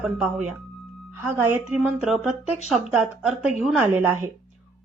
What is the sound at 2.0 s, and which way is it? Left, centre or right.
Speech, centre.